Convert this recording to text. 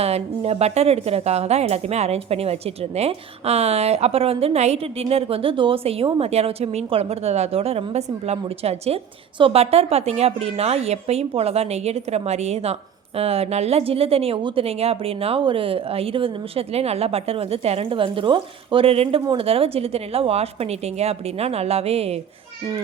Butter எடுக்கிறதுக்காக தான் எல்லாத்தையுமே அரேஞ்ச் பண்ணி வச்சிட்டு இருந்தேன். அப்புறம் வந்து நைட்டு டின்னருக்கு வந்து தோசையும் மத்தியானம் வச்ச மீன் குழம்பு இருந்தது. அதோட ரொம்ப சிம்பிளாக முடிச்சாச்சு. ஸோ பட்டர் பார்த்தீங்க அப்படின்னா எப்பயும் போல தான், நெய் எடுக்கிற மாதிரியே தான். நல்லா ஜில்லு தண்ணியை ஊற்றுனீங்க அப்படின்னா ஒரு 20 நிமிஷத்துலேயே நல்லா பட்டர் வந்து திரண்டு வந்துடும். ஒரு 2-3 தடவை ஜில்லு தண்ணியெலாம் வாஷ் பண்ணிட்டீங்க அப்படின்னா நல்லாவே.